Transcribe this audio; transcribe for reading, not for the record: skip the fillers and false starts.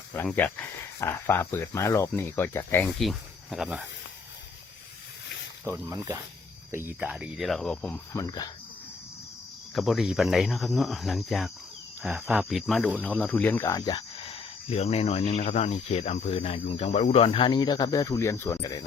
หลังจาก ฟ้าเปิดมารอบนี้ก็จะแต่งกิ่งนะครับนะ ต้นมันก็ตีตาดีได้แล้วครับผมมันก็ บดีปันไดนะครับเนาะหลังจากฟ้าปิดมาโดนนะครับเนาะทุเรียนก็อาจจะ เหลืองหน่อยๆนึงนะครับเนาะนี่เขตอำเภอนายูงจังหวัดอุดรธานีนะครับได้ทุเรียนสวนอะไร